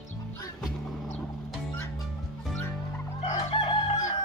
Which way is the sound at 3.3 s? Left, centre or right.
Left.